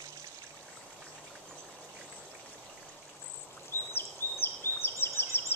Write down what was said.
(no speech)